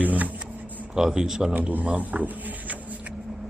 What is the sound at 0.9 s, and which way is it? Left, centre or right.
Speech, centre.